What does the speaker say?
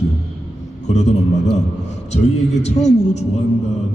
그러던 엄마가 저희에게 처음으로 좋아한다고.